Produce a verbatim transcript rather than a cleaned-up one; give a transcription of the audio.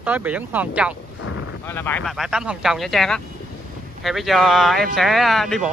Tới biển Hòn Chồng, gọi là bãi bãi, bãi tắm Hòn Chồng Nha Trang á. Thì bây giờ em sẽ đi bộ.